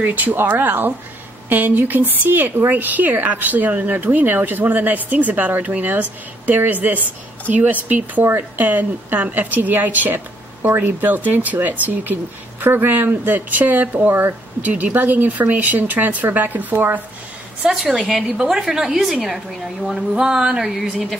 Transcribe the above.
32RL, and you can see it right here actually on an Arduino, which is one of the nice things about Arduinos. There is this USB port and FTDI chip already built into it, so you can program the chip or do debugging information, transfer back and forth. So that's really handy. But what if you're not using an Arduino? You want to move on, or you're using a different